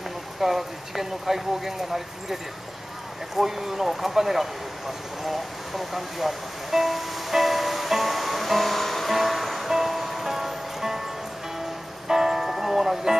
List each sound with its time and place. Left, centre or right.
0.4 s speech: centre
3.3 s a sound: centre
9.7 s music: centre
12.1 s music: centre